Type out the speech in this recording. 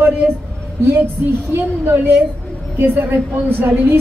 Y exigiéndoles que se responsabilicen.